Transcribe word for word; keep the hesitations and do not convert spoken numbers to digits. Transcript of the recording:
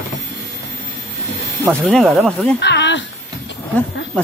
Maskernya nggak ada maskernya? Ah. Hah?